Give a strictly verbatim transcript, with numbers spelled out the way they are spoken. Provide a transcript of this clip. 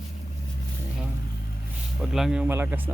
Ah, wag lang yung malakas na.